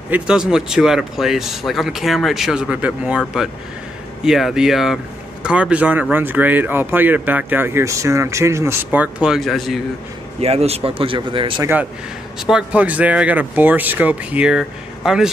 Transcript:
It doesn't look too out of place. Like on the camera it shows up a bit more, but yeah, the carb is on, it runs great. I'll probably get it backed out here soon. I'm changing the spark plugs as you, yeah, those spark plugs over there. So I got spark plugs there, I got a Borescope here. I'm just